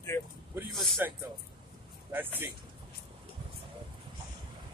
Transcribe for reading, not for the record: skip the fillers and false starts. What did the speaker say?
Yeah, what do you expect though? That's me.